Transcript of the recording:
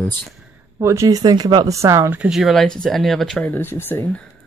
What do you think about the sound? Could you relate it to any other trailers you've seen?